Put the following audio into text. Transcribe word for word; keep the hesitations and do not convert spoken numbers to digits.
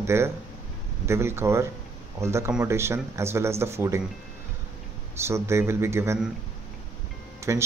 There, they will cover all the accommodation as well as the fooding. So they will be given twin.